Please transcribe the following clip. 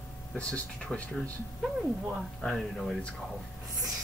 The Sister Twisters. No. I don't even know what it's called.